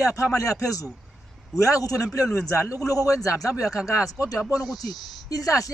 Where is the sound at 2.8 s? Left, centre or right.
Left.